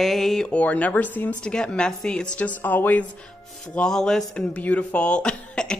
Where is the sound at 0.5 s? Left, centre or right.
Left.